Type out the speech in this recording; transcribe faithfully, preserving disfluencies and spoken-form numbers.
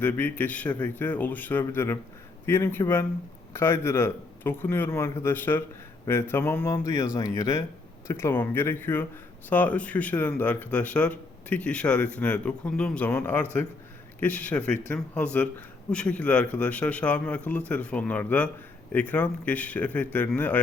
Bir geçiş efekti oluşturabilirim. Diyelim ki ben kaydıra dokunuyorum arkadaşlar ve tamamlandı yazan yere tıklamam gerekiyor. Sağ üst köşeden de arkadaşlar tik işaretine dokunduğum zaman artık geçiş efektim hazır. Bu şekilde arkadaşlar Xiaomi akıllı telefonlarda ekran geçiş efektlerini